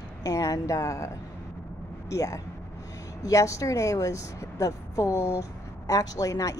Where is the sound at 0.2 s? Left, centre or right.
Left.